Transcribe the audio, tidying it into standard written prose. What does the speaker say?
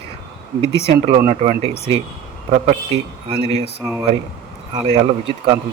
మిద్ది సెంటర్లో ఉన్నటువంటి శ్రీ ప్రపత్తి ఆంజనేయ స్వామి వారి ఆలయాల్లో విద్యుత్ కాంతులు.